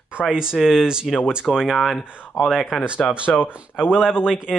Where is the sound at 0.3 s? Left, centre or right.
Centre.